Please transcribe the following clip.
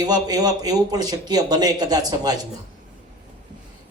એવું પણ શક્ય બને કદાચ સમાજમાં.